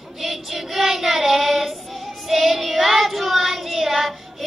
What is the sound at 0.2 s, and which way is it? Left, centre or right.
Child singing, centre.